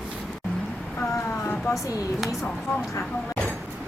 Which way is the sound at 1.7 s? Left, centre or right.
Left.